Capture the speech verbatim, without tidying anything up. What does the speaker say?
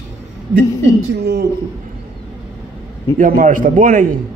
Que louco. E a marcha, tá boa, neguinho?